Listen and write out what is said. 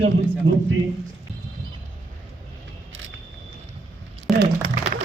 ગ્રુપથી. અને.